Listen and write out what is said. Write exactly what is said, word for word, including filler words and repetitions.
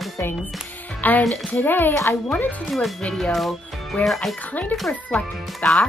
Things. And today I wanted to do a video where I kind of reflect back.